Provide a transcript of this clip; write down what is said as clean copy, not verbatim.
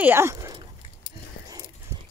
Ah.